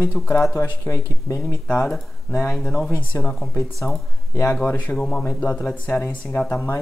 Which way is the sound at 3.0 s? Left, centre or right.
Left.